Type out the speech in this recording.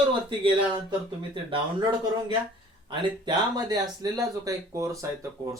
वरती गेल्यानंतर तुम्ही ते डाउनलोड करून घ्या आणि त्यामध्ये असलेला जो काही कोर्स आहे तो कोर्स.